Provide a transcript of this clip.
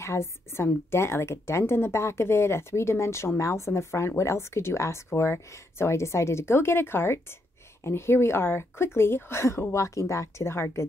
Has some dent, like a dent in the back of it, a three-dimensional mouse on the front. What else could you ask for? So I decided to go get a cart, and here we are quickly walking back to the hard goods.